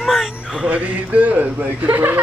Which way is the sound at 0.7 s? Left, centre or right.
Right.